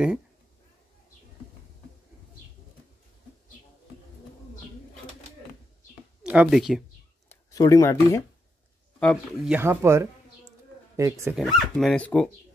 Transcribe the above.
अब देखिए सोल्डरिंग मार दी है। अब यहाँ पर एक सेकेंड, मैंने इसको